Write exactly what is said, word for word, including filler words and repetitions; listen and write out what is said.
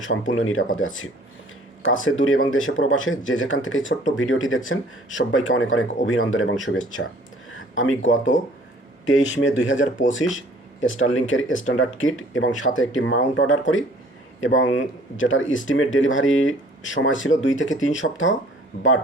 সম্পূর্ণ নিরাপদে আছি। কাছে দূরে এবং দেশে প্রবাসে যে যেখান থেকে এই ছোট্ট ভিডিওটি দেখছেন, সবাইকে অনেক অনেক অভিনন্দন এবং শুভেচ্ছা। আমি গত তেইশ মে দুই হাজার পঁচিশ স্টারলিংকের স্ট্যান্ডার্ড কিট এবং সাথে একটি মাউন্ট অর্ডার করি এবং যেটার এস্টিমেট ডেলিভারি সময় ছিল দুই থেকে তিন সপ্তাহ, বাট।